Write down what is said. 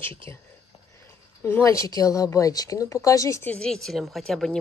Мальчики-алабайчики, ну покажись ты зрителям хотя бы.